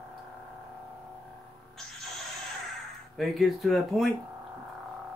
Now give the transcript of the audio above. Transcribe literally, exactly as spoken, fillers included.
When it gets to that point,